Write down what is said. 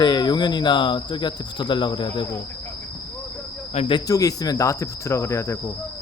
용현이나 저기한테 붙어달라 그래야 되고, 아니면 내 쪽에 있으면 나한테 붙으라 그래야 되고.